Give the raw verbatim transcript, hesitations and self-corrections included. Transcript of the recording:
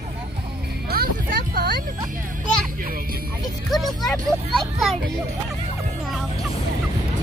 Miles, is that fun? Yeah. It's gonna work with my party. Now.